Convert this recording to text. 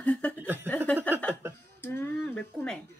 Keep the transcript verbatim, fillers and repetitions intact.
음, 매콤해.